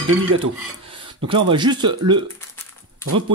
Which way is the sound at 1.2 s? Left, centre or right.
Centre.